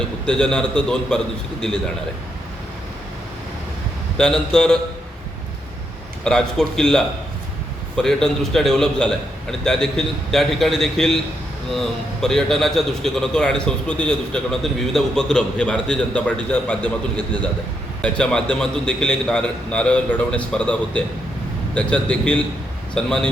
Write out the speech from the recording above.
उत्तेजनार्थ दोन पारितोषिक दिले जाणार आहे. त्यानंतर राजकोट किल्ला पर्यटनदृष्ट्या डेव्हलप झाला आहे आणि त्या ठिकाणी देखील पर्यटनाच्या दृष्टिकोनातून आणि संस्कृतीच्या दृष्टिकोनातून विविध उपक्रम हे भारतीय जनता पार्टीच्या माध्यमातून घेतले जात आहे. त्याच्या माध्यमातून देखील एक नारळ लढवणे स्पर्धा होते. त्याच्यात देखील सन्माननीय.